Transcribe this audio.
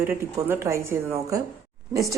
ഒരു ടിപ്പ് ഒന്ന് ട്രൈ ചെയ്ത് നോക്ക്. നെക്സ്റ്റ്.